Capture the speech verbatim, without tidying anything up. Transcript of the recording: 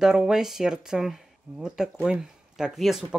Здоровое сердце. Вот такой. Так, вес.